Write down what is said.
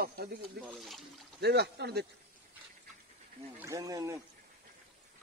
দেবা টান দে। নেন নেন নেন।